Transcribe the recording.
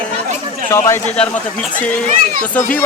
সবাই যে যার মতো ভিজছে। তো।